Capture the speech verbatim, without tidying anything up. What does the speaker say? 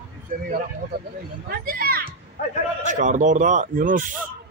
Çıkardı orada Yunus.